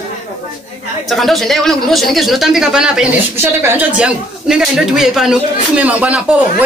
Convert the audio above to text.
Saka ndozvendaiona kuti ndozvinenge zvinotambika panapa, ende kushata kwehanzvadzi yangu unenge aindoti uye pano fume mangwana po.